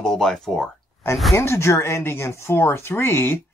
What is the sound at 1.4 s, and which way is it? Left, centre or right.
Speech, left.